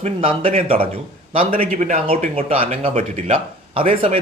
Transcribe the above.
നന്ദനയെ തടഞ്ഞു. നന്ദനയ്ക്ക് പിന്നെ അങ്ങോട്ടും ഇങ്ങോട്ടും അനങ്ങാൻ പറ്റിയിട്ടില്ല. അതേസമയത്ത്.